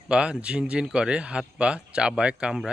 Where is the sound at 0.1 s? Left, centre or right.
Centre.